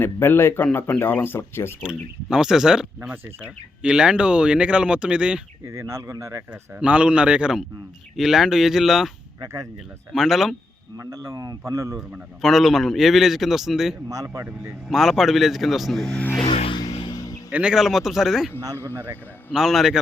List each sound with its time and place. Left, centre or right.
0.0 s speech: left
1.8 s speech: centre
5.6 s speech: right
6.5 s a man's voice: centre
9.4 s speech: right
10.1 s a man's voice: centre
10.9 s speech: right
12.4 s a man's voice: centre
14.1 s speech: right
14.8 s a man's voice: centre
16.7 s music: left
17.5 s a man's voice: centre
19.5 s a man's voice: centre